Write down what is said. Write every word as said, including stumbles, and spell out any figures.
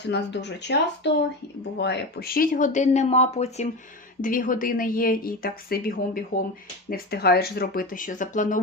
У нас дуже часто, буває по шість годин нема, потім дві години є, і так все бігом-бігом не встигаєш зробити, що запланував.